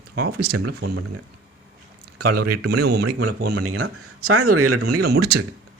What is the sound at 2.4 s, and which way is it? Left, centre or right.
Speech, right.